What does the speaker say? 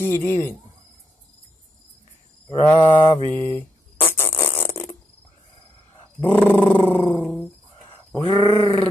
You doing? Robbie. Brrr. Brrr.